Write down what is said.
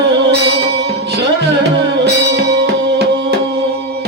ಶರಣು.